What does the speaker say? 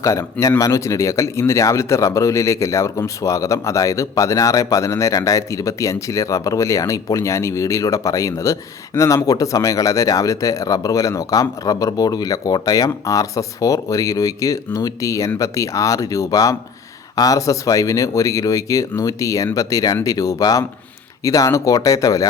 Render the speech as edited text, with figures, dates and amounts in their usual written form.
നമസ്കാരം, ഞാൻ മനോജ് നെടിയാക്കൽ. ഇന്ന് രാവിലത്തെ റബ്ബർ വിലയിലേക്ക് എല്ലാവർക്കും സ്വാഗതം. അതായത് 16/11/2025 റബ്ബർ വിലയാണ് ഇപ്പോൾ ഞാൻ ഈ വീഡിയോയിലൂടെ പറയുന്നത്. എന്നാൽ നമുക്ക് ഒട്ടും സമയം കളയാതെ രാവിലത്തെ റബ്ബർ വില നോക്കാം. റബ്ബർ ബോർഡ് വില കോട്ടയം RSS 4 ഒരു കിലോയ്ക്ക് 186 രൂപ. RSS 5-ന് ഒരു കിലോയ്ക്ക് 182 രൂപ. ഇതാണ് കോട്ടയത്തെ വില.